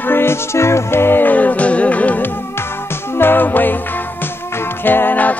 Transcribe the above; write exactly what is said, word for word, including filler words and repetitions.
Bridge to heaven. No way, you cannot.